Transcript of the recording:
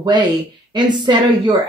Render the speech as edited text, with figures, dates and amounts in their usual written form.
Way. Instead of your